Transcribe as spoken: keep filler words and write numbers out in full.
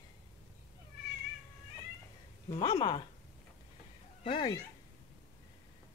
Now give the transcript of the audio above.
Mama, where are you?